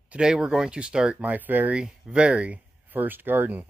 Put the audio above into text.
Today we're going to start my very, very first garden.